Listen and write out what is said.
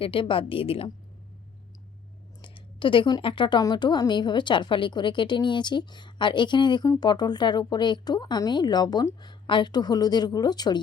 কেটে বাদ দিয়ে দিলাম। তো দেখুন, একটা টমেটো আমি এইভাবে চারফালি করে কেটে নিয়েছি। আর এখানে দেখুন, পটলটার উপরে একটু আমি লবণ আর একটু হলুদের গুঁড়ো ছড়িয়ে।